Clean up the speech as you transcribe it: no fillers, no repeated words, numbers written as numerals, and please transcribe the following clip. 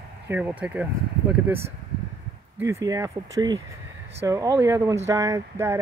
Here we'll take a look at this goofy apple tree. So all the other ones died.